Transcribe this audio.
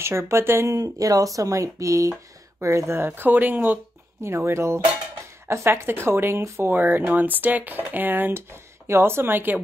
But then it also might be where the coating will, you know, it'll affect the coating for nonstick, and you also might get